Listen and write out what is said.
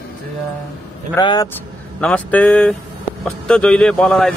हेमराज नमस्ते। कस्तो जहिले बलर।